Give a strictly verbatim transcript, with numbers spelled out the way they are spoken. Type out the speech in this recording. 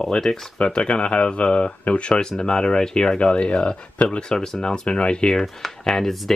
Politics, but I kind of have uh, no choice in the matter right here. I got a uh, public service announcement right here, and it's